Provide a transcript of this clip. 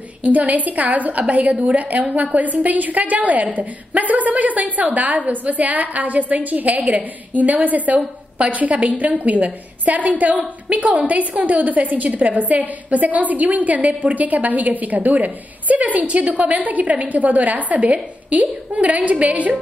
Então, nesse caso, a barriga dura é uma coisa assim pra gente ficar de alerta. Mas se você é uma gestante saudável, se você é a gestante regra e não exceção, pode ficar bem tranquila, certo? Então, me conta, esse conteúdo fez sentido pra você? Você conseguiu entender por que que a barriga fica dura? Se fez sentido, comenta aqui pra mim que eu vou adorar saber. E um grande beijo.